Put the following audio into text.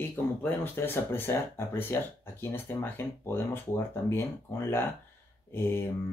Y como pueden ustedes apreciar aquí en esta imagen, podemos jugar también con la